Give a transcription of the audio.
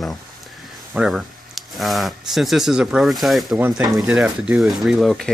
Know. Whatever. Since this is a prototype, the one thing we did have to do is relocate.